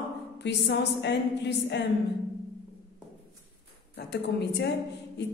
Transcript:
Puissance n plus m. نعطيكم مثال.